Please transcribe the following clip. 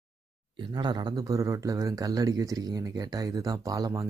என்னடா நடந்து போகிற ரோட்டில் வெறும் கல் அடிக்க வச்சிருக்கீங்கன்னு கேட்டால் இதுதான் பாலமாங்க.